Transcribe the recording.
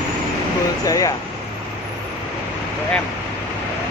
Umbul Jaya PM.